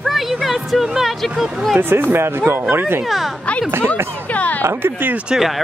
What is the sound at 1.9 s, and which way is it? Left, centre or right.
Speech, right.